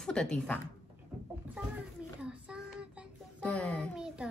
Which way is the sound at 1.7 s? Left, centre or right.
Centre.